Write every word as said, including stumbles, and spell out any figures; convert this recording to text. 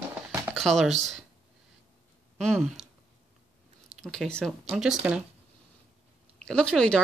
Colors. Mm. Okay, so I'm just gonna, it looks really dark.